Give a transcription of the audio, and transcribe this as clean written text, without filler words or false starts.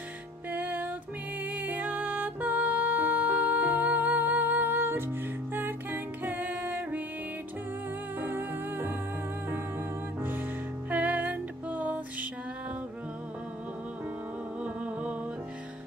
Build me a boat that can carry two, and both shall row.